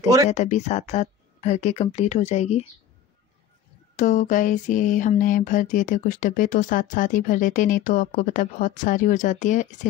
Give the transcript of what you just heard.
देते हैं, तभी साथ साथ भर के कंप्लीट हो जाएगी। तो गाइस ये हमने भर दिए थे कुछ डब्बे, तो साथ साथ ही भर देते, नहीं तो आपको पता बहुत सारी हो जाती है। इसीलिए।